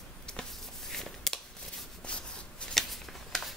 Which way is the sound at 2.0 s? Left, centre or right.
Centre.